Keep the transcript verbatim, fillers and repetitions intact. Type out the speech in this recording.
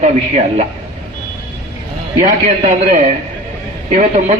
ವಿಷಯ ಅಲ್ಲ. ಯಾಕೆ ಅಂತ ಅಂದ್ರೆ ಇವತ್ತು.